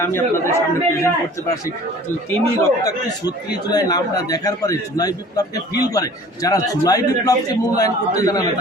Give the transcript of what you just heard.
আমি আপনাদের সামনে প্রেজেন্ট করতে পারছি। তো তিনি রক্তাক্ত 36 জুলাই নামটা দেখার পরে জুলাই বিপ্লবকে ফিল করে। যারা জুলাই বিপ্লবকে মূল্যায়ন করতে জানে না।